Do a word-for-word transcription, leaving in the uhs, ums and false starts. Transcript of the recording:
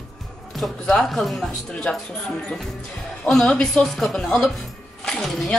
Çok güzel kalınlaştıracak sosumuzu. Onu bir sos kabına alıp hindinin